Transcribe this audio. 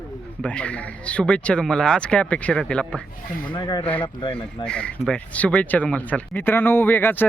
बर, शुभेच्छा तुम्हाला. आज काय अपेक्षा राहतील आप्पा? नाही काय राहायला आपलं राहणार नाही काय. बर, शुभेच्छा तुम्हाला. चला मित्रांनो, वेगाचं.